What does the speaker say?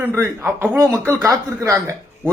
என்று அவ்வளவு மக்கள் காத்திருக்கிறாங்க.